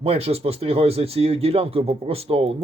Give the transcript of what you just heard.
Менше спостерігаю за цією ділянкою, бо просто.